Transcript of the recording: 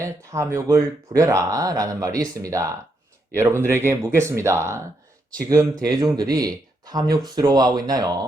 탐욕을 부려라 라는 말이 있습니다. 여러분들에게 묻겠습니다. 지금 대중들이 탐욕스러워하고 있나요?